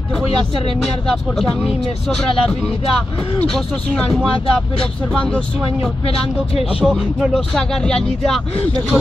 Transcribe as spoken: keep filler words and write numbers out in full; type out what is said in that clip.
Te voy a hacer remierda porque a mí me sobra la habilidad. Vos sos una almohada, pero observando sueños, esperando que yo no los haga realidad. Mejor.